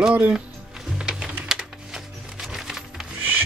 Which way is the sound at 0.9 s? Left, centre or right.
Centre.